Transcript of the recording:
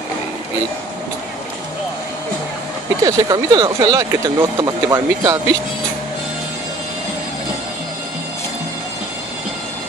Vittu. Miten on se lääkkeet jäänyt ottamatta vai mitä vittu?